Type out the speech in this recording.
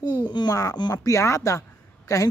Uma piada que a gente